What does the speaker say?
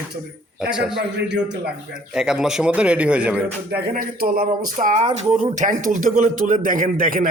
ভিতরে। এক আধ মাস রেডি হতে লাগবে আর কি। এক আধ মাসের মধ্যে রেডি হয়ে যাবে। তো দেখেন আগে তোলার অবস্থা, আর গরু ঠ্যাং তুলতে গেলে তুলে দেখেন দেখেন।